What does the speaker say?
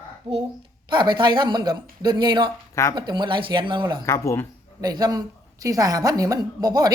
ผู้พาไปไทยทำมันก็เดินใหญ่เนาะ ครับ มันจะเหมือนหลายแสนมันบ่ล่ะ ครับผม ได้ซ้ำ4-5,000นี่มันบ่พอ